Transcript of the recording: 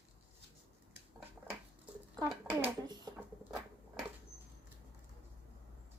Katlıyoruz.